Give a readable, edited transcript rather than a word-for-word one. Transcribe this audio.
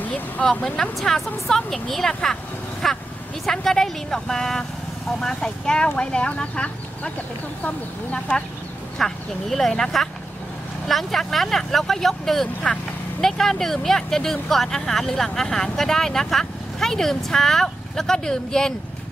นี้ออกเหมือนน้ำชาส้มๆอย่างนี้แหละค่ะค่ะดิฉันก็ได้รินออกมาใส่แก้วไว้แล้วนะคะ ก็จะเป็นส้มๆอย่างนี้นะคะ ค่ะ อย่างนี้เลยนะคะ หลังจากนั้นน่ะเราก็ยกดื่มค่ะ ในการดื่มเนี่ยจะดื่มก่อนอาหารหรือหลังอาหารก็ได้นะคะ ให้ดื่มเช้าแล้วก็ดื่มเย็น